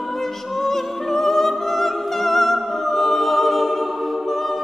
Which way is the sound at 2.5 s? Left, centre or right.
Centre.